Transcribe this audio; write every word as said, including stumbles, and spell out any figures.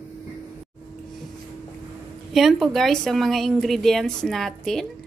Yan po guys ang mga ingredients natin.